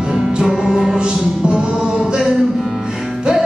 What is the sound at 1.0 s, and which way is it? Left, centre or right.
Mantra, right.